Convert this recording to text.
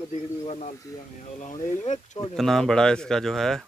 इतना बड़ा इसका जो है।